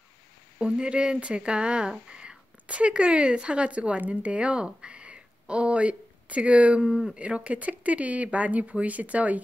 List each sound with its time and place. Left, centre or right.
0.6 s a woman's voice: right